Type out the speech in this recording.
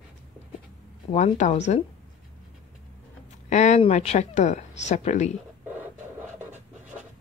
1,000, and my tractor separately.